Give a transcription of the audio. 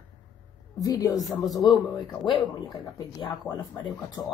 Videos ambazo wewe umeweka wewe mwenyewe katika page yako, alafu baadaye ukatoa.